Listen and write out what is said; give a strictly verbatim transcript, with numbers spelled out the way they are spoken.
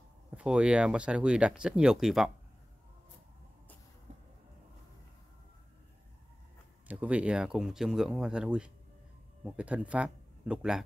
Phôi bonsai Huy đặt rất nhiều kỳ vọng. Để quý vị cùng chiêm ngưỡng bonsai Huy, một cái thân pháp lục lạc.